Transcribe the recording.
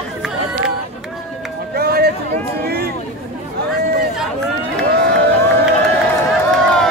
Encore, allez, tout le monde sourit.